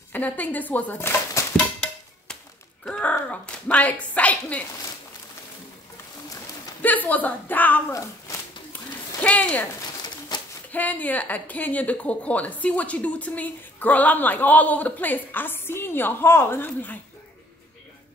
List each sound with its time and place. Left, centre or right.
0.1 s speech: centre
2.9 s speech: centre
6.8 s speech: left
9.2 s speech: centre
10.3 s a sound: left
10.7 s speech: centre